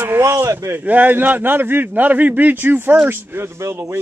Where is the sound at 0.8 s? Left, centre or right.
Right.